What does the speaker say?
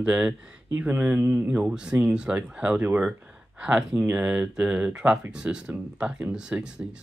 And even in, you know, scenes like how they were hacking the traffic system back in the 60s.